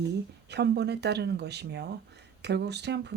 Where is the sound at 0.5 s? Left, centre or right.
Right.